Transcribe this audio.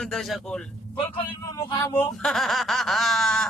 Daw siya cool. Kulkulin mo mukha mo.